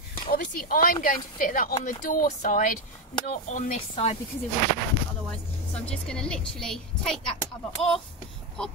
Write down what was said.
Obviously I'm going to fit that on the door side, not on this side, because it wouldn't work otherwise. So I'm just going to literally take that cover off, pop